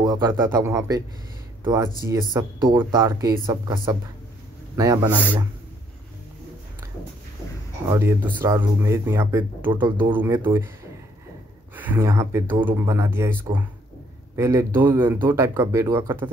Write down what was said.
हुआ करता था वहाँ पे। तो आज ये सब तोड़ ताड़ के सब का सब नया बना दिया। और ये दूसरा रूम है, यहाँ पे टोटल 2 रूम है, तो यहाँ पे 2 रूम बना दिया इसको। पहले दो टाइप का बेड हुआ करता था।